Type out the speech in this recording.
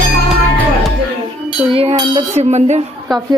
तो ये है अंदर शिव मंदिर, काफी।